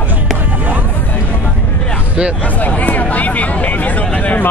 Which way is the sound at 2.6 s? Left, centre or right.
Left.